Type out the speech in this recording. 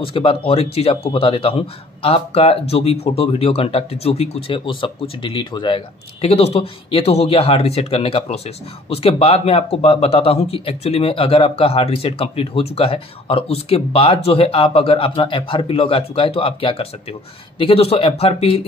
उसके बाद और एक चीज़ आपको बता देता हूँ, आपका जो भी photo video contact जो भी कुछ है वो सब कुछ डिलीट हो जाएगा। ठीक है दोस्तों, ये तो हो गया हार्ड रीसेट करने का प्रोसेस। उसके बाद मैं आपको बताता हूँ कि एक्चुअली में अगर आपका hard reset complete हो चुका है और उसके बाद जो है आप अगर अपना FRP lock आ चुका है तो आप क्या कर सकते हो। देखिए दोस्तों, FRP